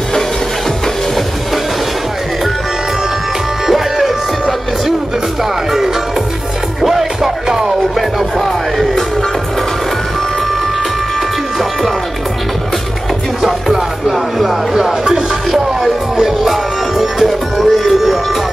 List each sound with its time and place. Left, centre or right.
3.6 s music: centre
6.8 s music: centre
7.4 s music: centre
8.4 s music: centre
13.4 s music: centre
14.8 s music: centre